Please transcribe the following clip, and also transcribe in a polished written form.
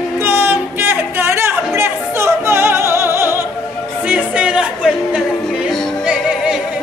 ¿Con qué cara presumo si se da cuenta la gente?